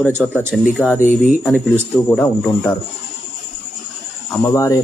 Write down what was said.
కొన్ని చోట్ల చండికాదేవి అని పిలుస్తూ కూడా ఉంటుంటారు. అమ్మవారి.